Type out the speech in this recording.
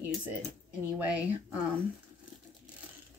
Use it anyway.